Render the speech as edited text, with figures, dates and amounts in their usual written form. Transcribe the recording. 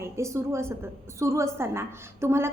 ते सुरू असताना तुम्हाला.